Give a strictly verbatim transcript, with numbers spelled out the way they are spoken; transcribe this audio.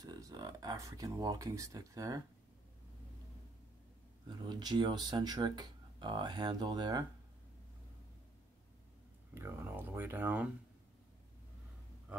There's an African walking stick there. Little geocentric uh, handle there. Going all the way down.